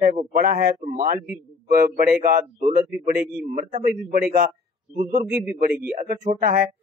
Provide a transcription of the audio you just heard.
है वो बड़ा है तो माल भी बढ़ेगा, दौलत भी बढ़ेगी, मर्तबा भी बढ़ेगा, बुजुर्गी भी बढ़ेगी। अगर छोटा है।